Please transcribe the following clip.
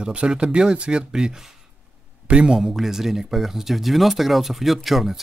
Абсолютно белый цвет, при прямом угле зрения к поверхности в 90 градусов идет черный цвет.